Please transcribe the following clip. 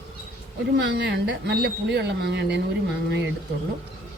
ഒരു മാങ്ങയുണ്ട്, നല്ല പുളിയുള്ള മാങ്ങയുണ്ട്. ഞാൻ ഒരു മാങ്ങ എടുത്തുള്ളൂ.